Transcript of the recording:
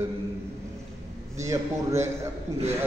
Di apporre appunto.